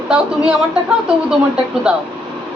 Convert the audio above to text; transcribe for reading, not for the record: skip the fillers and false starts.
তাও তুমি আমারটা খাও, তবু তোমারটা একটু দাও।